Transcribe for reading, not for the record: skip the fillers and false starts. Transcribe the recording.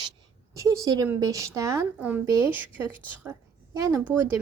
225-dən 15 kök çıxır. Yəni bu o